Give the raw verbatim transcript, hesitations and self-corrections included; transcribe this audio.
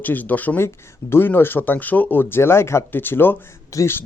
পঁচিশ দশমিক দুই নয় শতাংশ ও জেলায় ঘাটতি ছিল ত্রিশ।